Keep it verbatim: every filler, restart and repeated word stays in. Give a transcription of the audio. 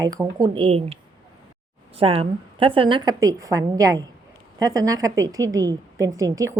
ของคุณเอง สาม ทัศนคติฝันใหญ่ ทัศนคติที่ดีเป็นสิ่งที่คุณ